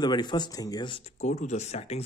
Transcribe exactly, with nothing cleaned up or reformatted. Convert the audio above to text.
The very first thing is to go to the settings.